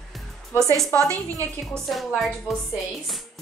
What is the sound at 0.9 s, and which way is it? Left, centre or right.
Speech, right.